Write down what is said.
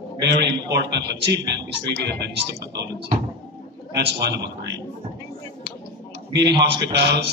Very important achievement is really the histopathology. That's one of a kind. Many hospitals.